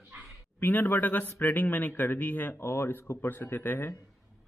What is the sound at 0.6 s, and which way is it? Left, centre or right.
A man's voice, left.